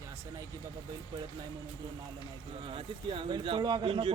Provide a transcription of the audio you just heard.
असं नाही की बाबा बैल पळत नाही म्हणून कोण आलं नाही किंवा हा, तेच की. बैल पळू अगर नको.